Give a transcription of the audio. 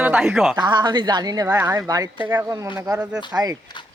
তাই কর। তা আমি জানি না ভাই, আমি বাড়ির থেকে এখন মনে করো যে সাইড।